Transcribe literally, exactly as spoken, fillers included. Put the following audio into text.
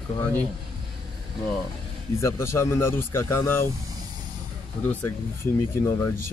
Kochani. No. I zapraszamy na Ruska kanał. Rusek filmiki nowe dzisiaj.